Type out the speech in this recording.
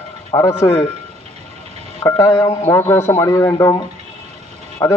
அரசு கட்டாயம் முகக்கவசம் அணிய வேண்டும். அதே.